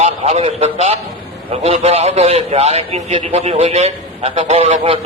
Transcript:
আলমের সন্তান গুরুতর আহত হয়েছে। আর 1 ইঞ্চি এদিক ওদিক হইলে একটা বড় রকমের।